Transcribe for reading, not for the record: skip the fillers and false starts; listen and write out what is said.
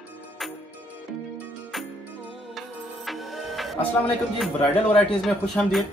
अस्सलाम वालेकुम जी, bridal varieties में खुश आमदीद।